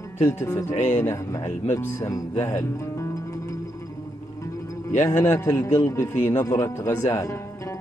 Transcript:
تلتفت عينه مع المبسم ذهل. يا هنات القلب في نظرة غزال.